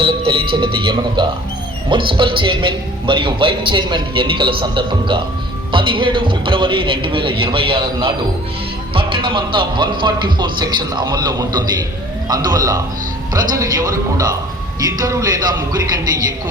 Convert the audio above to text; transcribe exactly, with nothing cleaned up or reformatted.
తెలియచేయనిది ఏమనగా, municipal chairman మరియు vice chairman ఎన్నికల సందర్భంగా పదిహేడు ఫిబ్రవరి రెండు వేల ఇరవై ఆరు నాడు పట్టణమంతా one forty four section అమల్లో ఉంటుంది. అందువల్ల ప్రజలు ఎవరు కూడా ఇద్దరు లేదా ముగ్గురి కంటే ఎక్కువ.